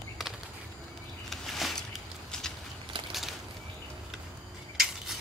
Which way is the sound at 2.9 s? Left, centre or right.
Right.